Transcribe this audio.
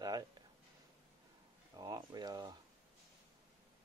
Đấy. Đó, bây giờ.